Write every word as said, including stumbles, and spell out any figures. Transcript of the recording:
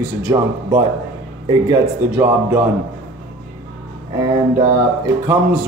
Piece of junk, but it gets the job done. And uh, it comes